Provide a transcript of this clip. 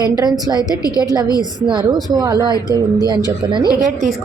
ఎంట్రన్స్లో అయితే టికెట్లు అవి ఇస్తున్నారు. సో అలో అయితే ఉంది అని చెప్పనని టికెట్.